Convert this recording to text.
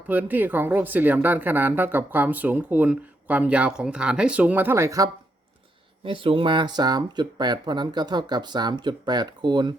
พื้นที่ของรูปสี่เหลี่ยมด้านขนานเท่ากับความสูงคูณความยาวของฐานให้สูงมาเท่าไหร่ครับ ให้สูงมา 3.8 เพราะนั้นก็เท่ากับ 3.8 คูณ